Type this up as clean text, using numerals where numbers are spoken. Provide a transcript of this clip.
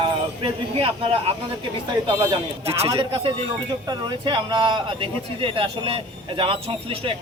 Press ব্রিফিংয়ে আপনাদেরকে বিস্তারিত আমরা জানিয়ে আমাদের কাছে যে অভিযোগটা রয়েছে, আমরা দেখেছি যে এটা আসলে জামাত সংশ্লিষ্ট।